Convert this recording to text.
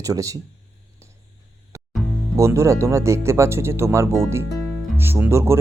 চলেছি। বন্ধুরা, তোমরা দেখতে পাচ্ছ যে তোমার বৌদি সুন্দর করে।